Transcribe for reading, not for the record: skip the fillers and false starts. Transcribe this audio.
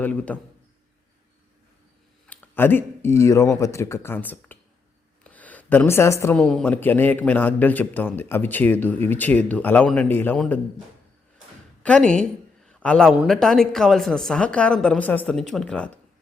గలుగుతాం? అది ఈ రోమపత్రిక కాన్సెప్ట్. ధర్మశాస్త్రము మనకి అనేకమైన ఆజ్ఞలు చెప్తా ఉంది, అవి చేయొద్దు, ఇవి చేయొద్దు, అలా ఉండండి, ఇలా ఉండద్దు. కానీ అలా ఉండటానికి కావాల్సిన సహకారం ధర్మశాస్త్రం నుంచి మనకి రాదు.